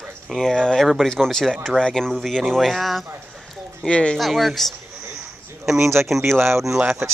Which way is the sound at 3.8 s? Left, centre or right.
Centre.